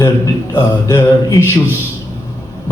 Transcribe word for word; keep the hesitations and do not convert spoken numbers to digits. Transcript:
Their, uh, their issues.